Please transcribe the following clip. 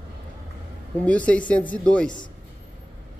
1602.